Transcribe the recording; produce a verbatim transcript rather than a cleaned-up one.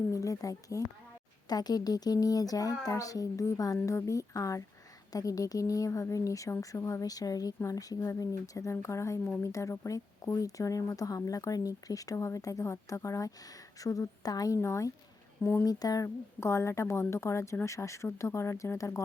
মিলে তাকে তাকে ডেকে নিয়ে যায় তার সেই দুই বান্ধবী। আর তাকে ডেকে নিয়ে ভাবে নৃশংসভাবে শারীরিক মানসিকভাবে নির্যাতন করা হয়। মৌমিতার ওপরে কুড়ি জনের মতো হামলা করে নিকৃষ্টভাবে তাকে হত্যা করা হয়। শুধু তাই নয়, মৌমিতার গলাটা বন্ধ করার জন্য, শ্বাসরুদ্ধ করার জন্য তার।